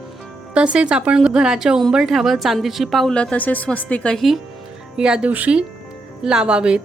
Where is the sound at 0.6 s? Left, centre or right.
Right; by 3.1 s centre.